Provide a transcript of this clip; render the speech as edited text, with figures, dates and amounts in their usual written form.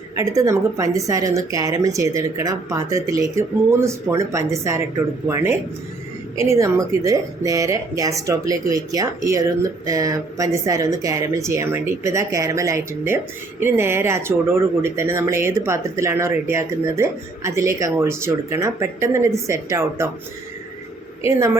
അടുത്ത് നമുക്ക് പഞ്ചസാര ഒന്ന് കാരമൽ ചെയ്തെടുക്കണം. പാത്രത്തിലേക്ക് 3 സ്പൂണ് പഞ്ചസാര ഇട്ട് കൊടുക്കുവാണ്. ഇനി നമുക്കിത് നേരെ ഗ്യാസ് സ്റ്റോപ്പിലേക്ക് വെക്കുക. ഈ ഒരു പഞ്ചസാര ഒന്ന് കാരമൽ ചെയ്യാൻ വേണ്ടി. ഇപ്പോൾ ഇതാ കാരമലായിട്ടുണ്ട്. ഇനി നേരെ ആ ചൂടോട് കൂടി തന്നെ നമ്മൾ ഏത് പാത്രത്തിലാണോ റെഡിയാക്കുന്നത് അതിലേക്ക് അങ്ങ് ഒഴിച്ചു കൊടുക്കണം. പെട്ടെന്ന് തന്നെ ഇത് സെറ്റാവും കേട്ടോ. ഇനി നമ്മൾ